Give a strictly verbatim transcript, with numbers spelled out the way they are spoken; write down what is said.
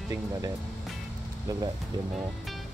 Thing like that. Look at that, they're more.